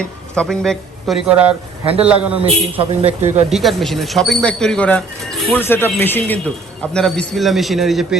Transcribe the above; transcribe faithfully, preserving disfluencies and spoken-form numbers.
Shopping bag তৈরি করার handle লাগানোর machine, shopping bag তৈরি করার ডিকাট machine, shopping bag তৈরি করা full set up machine কিন্তু আপনারা বিসমিল্লা মেশিনারি যে পেয়ে।